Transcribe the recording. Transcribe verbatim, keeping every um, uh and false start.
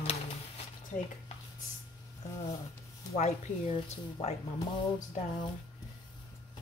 Um, take a wipe here to wipe my molds down.